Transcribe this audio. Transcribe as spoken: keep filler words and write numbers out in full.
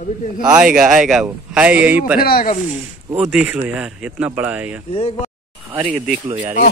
आएगा आएगा वो है यहीं पर है। वो देख लो यार, इतना बड़ा है यार। अरे देख लो यार।